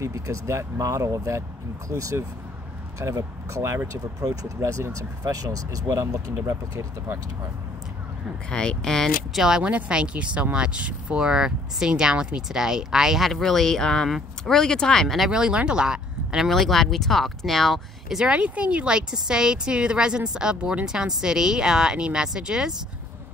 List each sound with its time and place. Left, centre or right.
0.0 s speech: right
8.5 s speech: centre
9.6 s speech: centre
15.2 s speech: centre
16.4 s speech: centre